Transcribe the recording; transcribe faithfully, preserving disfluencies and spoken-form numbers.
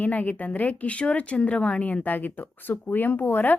ಏನಾಗಿತ್ತಂದ್ರೆ ಕಿಶೋರ ಚಂದ್ರವಾಣಿ ಅಂತಾಗಿತ್ತು. So Kuvempu ಅವರ.